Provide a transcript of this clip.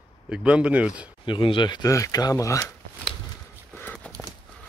Ik ben benieuwd. Jeroen zegt, camera.